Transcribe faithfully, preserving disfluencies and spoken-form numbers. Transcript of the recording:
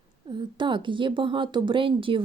Так, є багато брендів.